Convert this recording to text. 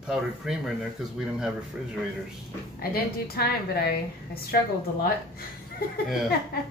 Powdered creamer in there because we didn't have refrigerators. I didn't do time, but I struggled a lot. Yeah.